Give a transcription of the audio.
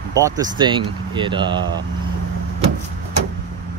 Bought this thing. It